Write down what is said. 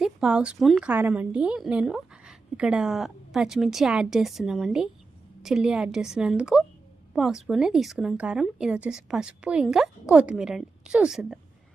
పావు స్పూన్ కారం అండి. నేను ఇక్కడ పచ్చిమిర్చి యాడ్ చేస్తున్నామండి. చిల్లీ యాడ్ చేస్తున్నందుకు పావు స్పూనే తీసుకున్నాం కారం. ఇది వచ్చేసి పసుపు ఇంకా కొత్తిమీర అండి. చూసిద్దాం.